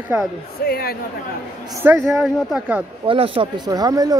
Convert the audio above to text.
Atacado. R$6 no atacado. R$6 no atacado. Olha só, pessoal, já melhorou.